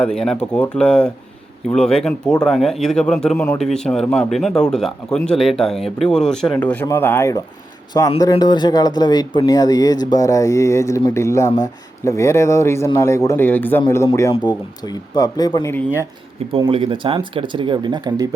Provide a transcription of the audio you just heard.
ஏன்னா இப்போ கோர்ட்டில் இவ்வளோ வேக்கன்ட் போடுறாங்க, இதுக்கப்புறம் திரும்ப நோட்டிஃபிகேஷன் வருமா அப்படின்னா டவுட்டு தான், கொஞ்சம் லேட் ஆகும். எப்படியும் ஒரு வருஷம் 2 வருஷமாவது ஆகிடும். ஸோ அந்த 2 வருஷ காலத்தில் வெயிட் பண்ணி அது ஏஜ் பார் ஆகி ஏஜ் லிமிட் இல்லாமல் இல்லை வேறு ஏதாவது ரீசன்னாலே கூட எக்ஸாம் எழுத முடியாமல் போகும். ஸோ இப்போ அப்ளை பண்ணியிருக்கீங்க, இப்போ உங்களுக்கு இந்த சான்ஸ் கிடச்சிருக்கு அப்படின்னா கண்டிப்பாக.